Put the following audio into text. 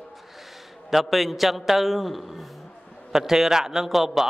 ដល់ពេលអញ្ចឹងទៅ ព្រះថេរៈហ្នឹងក៏ព្រះ